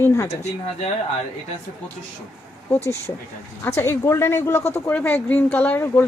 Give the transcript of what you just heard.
3000। 3000, আর এটা আছে 2500। 2500। এটা জি। আচ্ছা, এই গোল্ডেন এগুলো কত করে ভাই? Green colour.